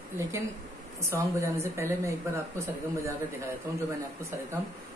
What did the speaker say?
लेकिन सॉन्ग बजाने से पहले मैं एक बार आपको सरगम बजा कर दिखा देता हूँ, जो मैंने आपको सरगम।